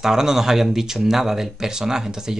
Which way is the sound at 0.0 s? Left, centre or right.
Centre.